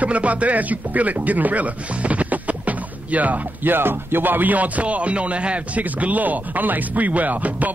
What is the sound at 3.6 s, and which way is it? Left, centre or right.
Speech, right.